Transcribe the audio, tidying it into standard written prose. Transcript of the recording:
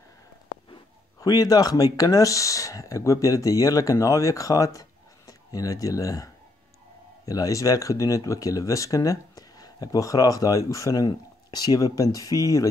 Goeiedag my kinders. Ek hoop julle het 'n heerlike naweek gehad en dat julle julle huiswerk gedoen het, ook julle wiskunde. Ek wil graag daai oefening 7.4 wat